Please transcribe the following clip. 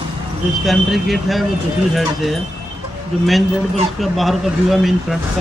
जो इसका entry gate है वो दूसरी साइड से है। जो मेन रोड पर इसका बाहर का व्यू है, मेन फ्रंट का।